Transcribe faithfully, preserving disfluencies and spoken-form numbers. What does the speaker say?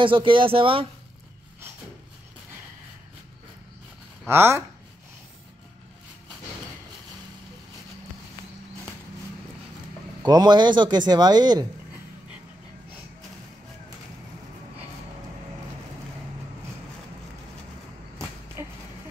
Eso que ya se va? ¿Ah? ¿Cómo es eso que se va a ir?